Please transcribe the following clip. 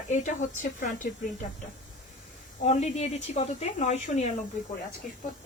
এটা হচ্ছে ফ্রন্টের প্রিন্ট আপটা। অনলি দিয়ে দিচ্ছি কততে? 999 করে। আজকে।